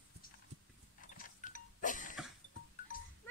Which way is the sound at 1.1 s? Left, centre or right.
Left.